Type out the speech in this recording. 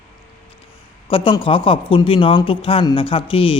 ก็ต้องขอขอบคุณพี่น้องทุกท่านนะครับที่